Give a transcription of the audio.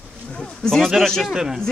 В зв'язку Командира з чим? частини.